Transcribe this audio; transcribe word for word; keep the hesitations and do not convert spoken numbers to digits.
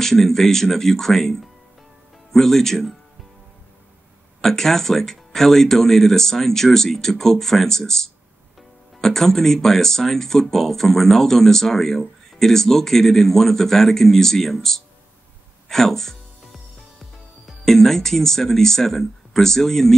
Russian invasion of Ukraine. Religion. A Catholic, Pelé donated a signed jersey to Pope Francis. Accompanied by a signed football from Ronaldo Nazario, it is located in one of the Vatican museums. Health. In nineteen seventy-seven, Brazilian